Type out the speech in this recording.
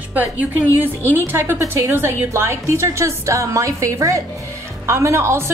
But you can use any type of potatoes that you'd like. These are just my favorite. I'm gonna also